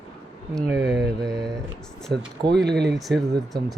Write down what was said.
கோயில்களில் சீர்திருத்தம்.